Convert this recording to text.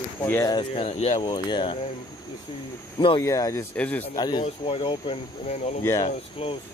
Yeah, it's kind of, yeah, well, yeah. And then you see. No, yeah, it's just, and the door's wide open, and then all of a sudden it's closed.